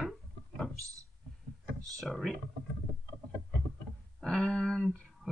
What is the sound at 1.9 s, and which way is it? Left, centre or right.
Speech, centre.